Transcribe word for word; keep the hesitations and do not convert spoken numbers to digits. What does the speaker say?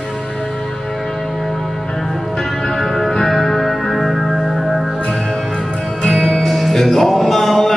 And all my